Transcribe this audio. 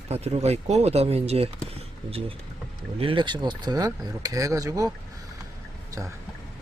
다 들어가 있고, 그 다음에 이제 릴렉스 버튼 이렇게 해가지고, 자.